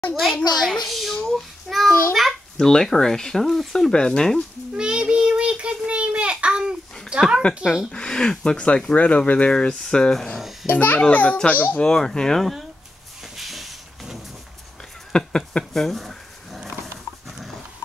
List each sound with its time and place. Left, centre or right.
0.1 s a child's voice: centre
3.9 s speech: centre
4.7 s child singing: centre
5.9 s babbling: right
7.6 s speech: centre
7.9 s speech: centre
10.7 s a child's voice: left
11.8 s speech: centre
13.4 s hiss: centre
15.1 s speech: centre